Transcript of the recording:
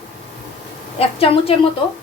1 চামচের মতো।